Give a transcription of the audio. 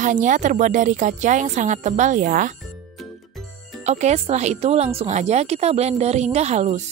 Hanya terbuat dari kaca yang sangat tebal ya. Oke, setelah itu langsung aja kita blender hingga halus.